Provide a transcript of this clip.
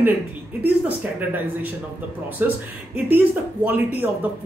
It is the standardization of the process, it is the quality of the